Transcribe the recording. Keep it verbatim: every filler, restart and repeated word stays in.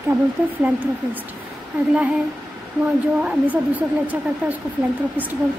क्या बोलते हैं? फिलैंथ्रोपिस्ट। अगला है वो जो हमेशा दूसरों के लिए अच्छा करता है उसको फिलैंथ्रोपिस्ट बोलते।